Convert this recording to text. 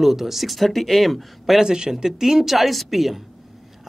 होतं. 6:30 AM पहिला session ते 3:40 PM.